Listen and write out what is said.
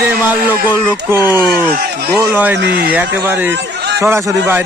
মারলো গোলরক্ষক, গোল হয়নি, একেবারে সরাসরি বাইরে।